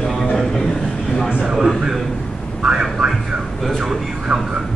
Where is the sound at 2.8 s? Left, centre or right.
Centre.